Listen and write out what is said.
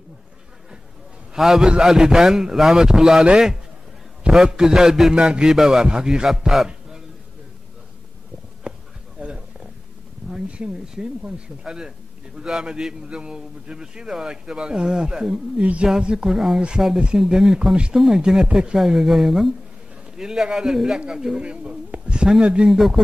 Hafız Ali'den rahmetullahi aleyh çok güzel bir menkıbe var. Hakikattar. Evet. Hangisini, şeyi mi konuşuyor? Hadi. Bu zahmet deyip bize bitirmişsin de bana kitap Evet, İcazı Kur'an Risalesi'ni demin konuştum ama yine tekrar edelim. Dinle kardeş, bir dakika, çok mühim bu. Sene 19.